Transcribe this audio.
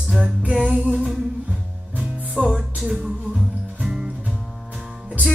A game for two.